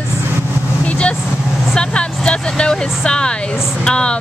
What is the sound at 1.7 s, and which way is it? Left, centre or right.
Speech, left.